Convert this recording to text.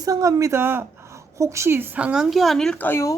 이상합니다. 혹시 상한 게 아닐까요?